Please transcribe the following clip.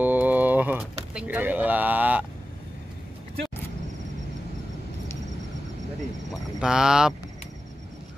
Gila. Jadi mantap.